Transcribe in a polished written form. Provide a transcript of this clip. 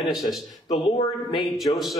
Genesis, the Lord made Joseph